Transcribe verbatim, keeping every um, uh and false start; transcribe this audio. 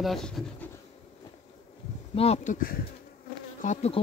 Ne yaptık? Katlı.